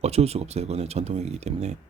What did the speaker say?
어쩔 수가 없어요. 이거는 전통이기 때문에.